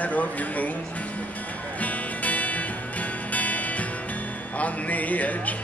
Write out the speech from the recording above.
Of your moon. On the edge.